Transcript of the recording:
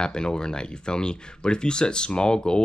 Happen overnight, you feel me? But if you set small goals,